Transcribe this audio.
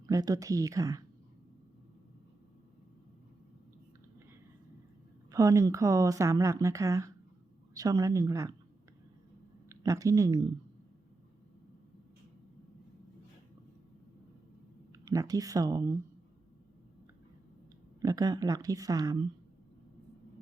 และตัว T ค่ะ พอหนึ่งคอสามหลักนะคะ ช่องละหนึ่งหลัก หลักที่หนึ่ง หลักที่สอง แล้วก็หลักที่สาม